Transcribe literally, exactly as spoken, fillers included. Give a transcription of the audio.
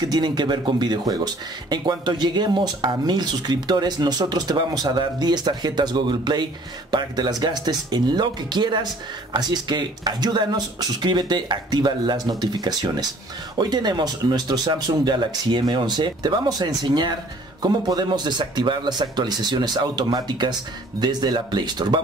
Que tienen que ver con videojuegos. En cuanto lleguemos a mil suscriptores, nosotros te vamos a dar diez tarjetas Google Play para que te las gastes en lo que quieras. Así es que ayúdanos, suscríbete, activa las notificaciones. Hoy tenemos nuestro Samsung Galaxy M once. Te vamos a enseñar cómo podemos desactivar las actualizaciones automáticas desde la Play Store. Vamos.